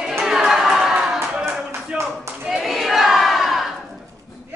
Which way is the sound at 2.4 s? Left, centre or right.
Centre.